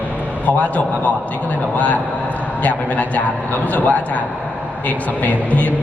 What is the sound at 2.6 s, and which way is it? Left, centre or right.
A man's voice, left.